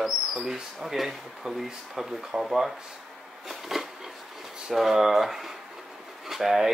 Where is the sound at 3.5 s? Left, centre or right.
Centre.